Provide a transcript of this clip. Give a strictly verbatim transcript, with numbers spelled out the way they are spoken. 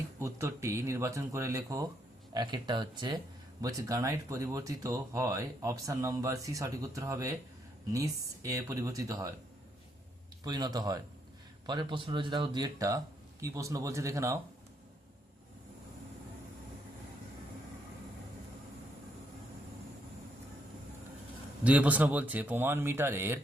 উত্তরটি নির্বাচন করে লেখো। একেরটা হচ্ছে বলছে গ্রানাইট পরিবর্তিত হয়, option number C সঠিক উত্তর হবে, নিস এ পরিবর্তিত হয়, পরিণত হয়। পরের প্রশ্ন রয়েছে দেখো দুইয়েরটা কি প্রশ্ন বলছে দেখে নাও। দুই প্রশ্ন বলছে প্রমাণ মিটারের।